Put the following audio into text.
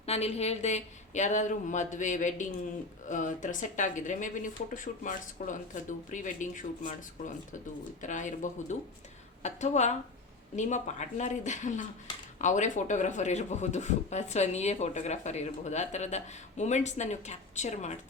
ನಾನಿಲ್ಲಿ ಹೇಳಿದೆ, ಯಾರಾದರೂ ಮದುವೆ, ವೆಡ್ಡಿಂಗ್ ಥರ ಸೆಟ್ ಆಗಿದ್ದರೆ ಮೇ ಬಿ ನೀವು photo shoot ಮಾಡಿಸ್ಕೊಳ್ಳುವಂಥದ್ದು, pre wedding shoot ಮಾಡಿಸ್ಕೊಳ್ಳುವಂಥದ್ದು ಈ ಥರ ಇರಬಹುದು. ಅಥವಾ ನಿಮ್ಮ ಪಾರ್ಟ್ನರ್ ಇದ್ದಾರಲ್ಲ, ಅವರೇ ಫೋಟೋಗ್ರಾಫರ್ ಇರಬಹುದು ಅಥವಾ ನೀವೇ ಫೋಟೋಗ್ರಾಫರ್ ಇರಬಹುದು. ಆ ಥರದ ಮೂಮೆಂಟ್ಸ್ನ ನೀವು ಕ್ಯಾಪ್ಚರ್ ಮಾಡ್ತಾ.